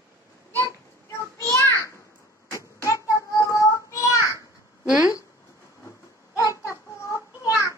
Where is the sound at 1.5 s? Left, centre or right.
Left.